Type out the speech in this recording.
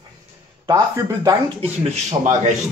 Dafür bedanke ich mich schon mal recht.